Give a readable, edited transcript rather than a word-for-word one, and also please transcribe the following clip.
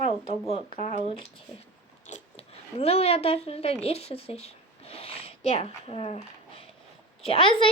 В тому аккаунті. Можливо, я навіть раніше зайшов. Ні, час.